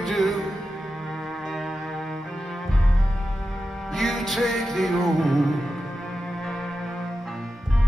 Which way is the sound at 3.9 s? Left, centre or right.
Centre.